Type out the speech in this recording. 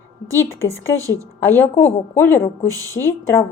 Дітки, скажіть, а якого кольору кущі, трава?